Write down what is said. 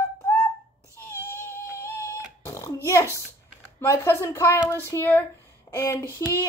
Yes, my cousin Kyle is here, and he